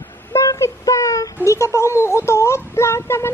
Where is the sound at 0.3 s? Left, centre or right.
Left.